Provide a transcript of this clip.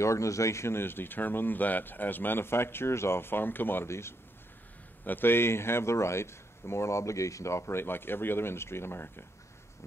The organization is determined that as manufacturers of farm commodities, that they have the right, the moral obligation to operate like every other industry in America.